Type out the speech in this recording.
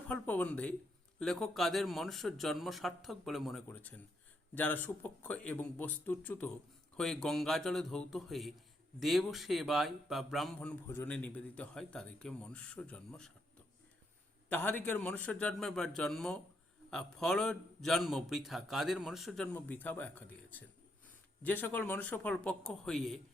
ফল প্রবন্ধে লেখক কাদের মনুষ্য জন্ম সার্থক বলে মনে করেছেন? যারা সুপক্ষ এবং বস্তুচ্যুত হয়ে গঙ্গাজলে ধৌত হয়ে দেব সেবায় বা ব্রাহ্মণ ভোজনে নিবেদিত হয় তাদেরকে মনুষ্য জন্ম সার্থক। তাহাদিগের মনুষ্য জন্মে বা জন্ম ফল জন্ম বৃথা। কাদের মনুষ্য জন্ম বৃথা ব্যাখ্যা দিয়েছেন? যে সকল মনুষ্য ফল পক্ষ হইয়ে।